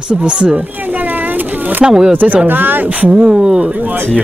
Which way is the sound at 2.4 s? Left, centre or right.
Right.